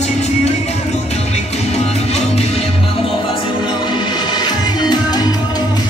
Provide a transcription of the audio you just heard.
Nào mình cùng hòa đồng trong điệu nhạc mambo và rượu nồng.